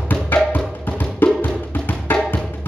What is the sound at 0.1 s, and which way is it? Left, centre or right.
Music, left.